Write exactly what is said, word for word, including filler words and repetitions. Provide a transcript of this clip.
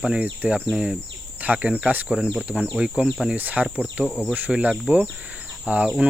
কোম্পানিতে আপনি থাকেন, কাজ করেন বর্তমান, ওই কোম্পানির ছাড়পত্র অবশ্যই লাগবো।